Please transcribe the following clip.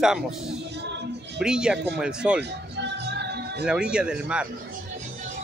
Estamos. Brilla como el sol en la orilla del mar.